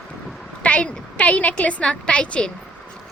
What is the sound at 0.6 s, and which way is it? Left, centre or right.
A woman's voice, left.